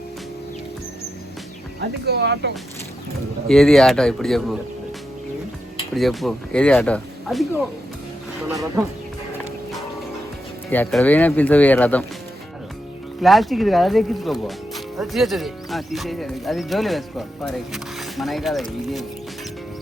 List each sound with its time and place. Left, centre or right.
2.0 s speech: right
3.5 s speech: centre
5.9 s speech: centre
10.7 s speech: centre
13.2 s speech: centre